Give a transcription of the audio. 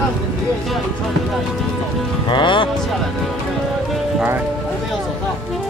啊？来。没有手套。